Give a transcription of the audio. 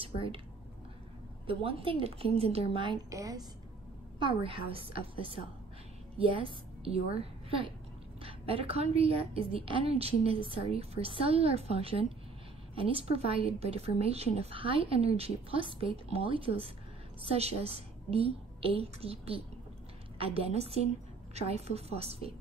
Word, the one thing that comes in their mind is powerhouse of the cell. Yes, you're right. Mitochondria is the energy necessary for cellular function and is provided by the formation of high-energy phosphate molecules such as the ATP, adenosine triphosphate.